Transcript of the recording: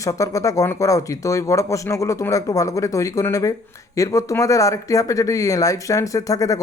সতর্কতা গ্রহণ করা উচিত। তো এই বড় প্রশ্নগুলো তোমরা একটু ভালো করে তৈরি করে নেবে। এরপর তোমাদের আরেকটি হাফে যেটি লাইফ সায়েন্সের থাকে, দেখো।